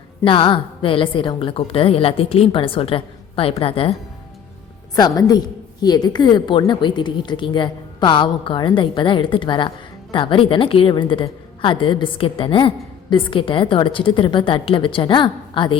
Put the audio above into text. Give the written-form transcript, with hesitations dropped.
நான் வேலை செய்கிறவங்களை கூப்பிட்டு எல்லாத்தையும் க்ளீன் பண்ண சொல்கிறேன், பயப்படாத. சம்மந்தி, எதுக்கு பொண்ணை போய் திட்டிக்கிட்டு இருக்கீங்க? பாவம் குழந்தை இப்பதான் எடுத்துட்டு வரா, தவறி தானே கீழே விழுந்துட்டு. அது பிஸ்கெட் தானே, பிஸ்கெட்டை தொடச்சிட்டு திரும்ப தட்டில் வச்சேனா அதே.